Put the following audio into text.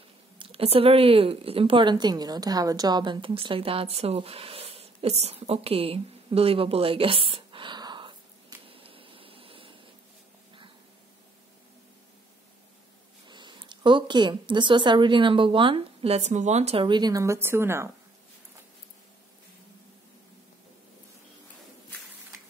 It's a very important thing, you know, to have a job and things like that. So it's okay, believable, I guess. Okay, this was our reading number 1. Let's move on to our reading number 2 now.